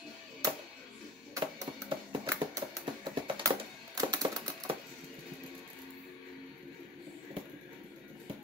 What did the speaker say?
(no speech)